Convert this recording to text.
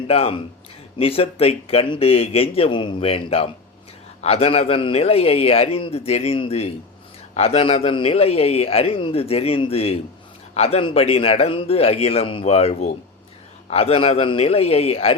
வேண்டாம், நிசத்தைக் கண்டு கெஞ்சவும் வேண்டாம். அதனதன் நிலையை அறிந்து தெரிந்து, அதனதன் நிலையை அறிந்து தெரிந்து அதன்படி நடந்து அகிலம் வாழ்வோம். அதனதன் நிலையை.